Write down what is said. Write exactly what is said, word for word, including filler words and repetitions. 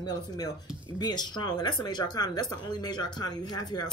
Male or female, being strong, and that's a major arcana. That's the only major arcana you have here.